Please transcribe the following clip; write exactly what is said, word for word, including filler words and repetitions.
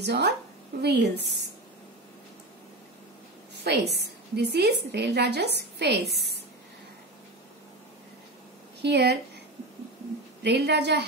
Are wheels. Face. This is Rail Raja's face. Here, Rail Raja.